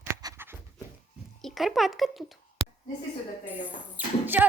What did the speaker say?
І Карпатка тут. Неси сюди тарілку. Все.